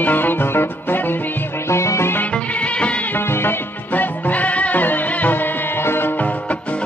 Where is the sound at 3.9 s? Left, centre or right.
Left.